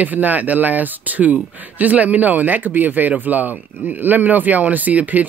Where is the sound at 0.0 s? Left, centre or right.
Right.